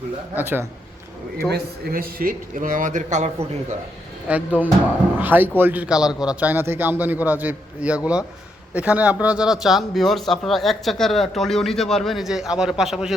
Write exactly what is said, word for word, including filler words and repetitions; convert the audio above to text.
আচ্ছা। MS MS sheet এবং আমাদের কালার কোটিং করা। একদম হাই কোয়ালিটির কালার করা, চায়না থেকে আমদানি করা যে ইয়াগুলো। এখানে আপনারা যারা চান ভিউয়ার্স, আপনারা এক চাকার ট্রলিও নিতে পারবেন। এই যে আবার পাশাপাশি।